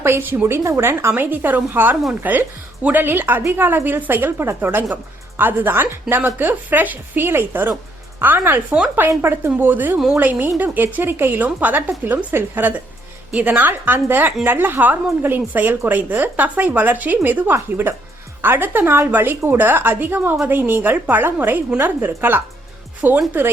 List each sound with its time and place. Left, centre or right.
0.0 s speech: right